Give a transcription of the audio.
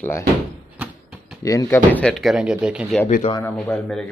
है। ये इनका भी सेट करेंगे, देखेंगे। अभी तो है ना मोबाइल मेरे।